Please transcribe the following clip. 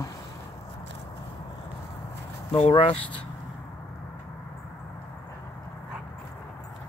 No rust.